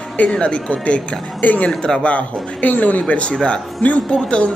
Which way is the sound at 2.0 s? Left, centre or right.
Left.